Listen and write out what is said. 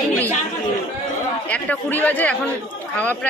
1টা 20 বাজে, এখন খাওয়া প্রায়।